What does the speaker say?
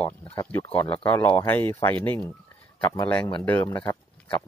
อนนะครับ หยุดก่อนแล้วก็รอให้ไฟนิ่งกลับมาแรงเหมือนเดิมนะครับกลับ